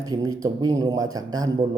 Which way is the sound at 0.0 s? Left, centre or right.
Centre.